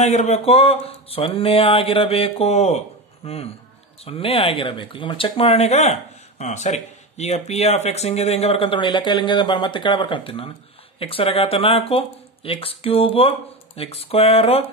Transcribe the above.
ಆಗಿರಬೇಕು? ಸೊನ್ನೆ ಆಗಿರಬೇಕು. ಸೊನ್ನೆ ಆಗಿರಬೇಕು. ಈಗ ಮತ್ತೆ ಚೆಕ್ ಮಾಡೋಣ ಈಗ. ಸರಿ, ಈಗ P of X ಹಿಂಗಿದೆ, ಹಿಂಗೆ ಬರ್ಕೊಂತ ನೋಡಿ, ಲೆಕ್ಕ ಹಿಂಗಿದೆ, ಮತ್ತೆ ಕೆಳ ಬರ್ಕೊಂತೀನಿ ನಾನು. ಎಕ್ಸ್ ಘಾತ 4, X cube, X square.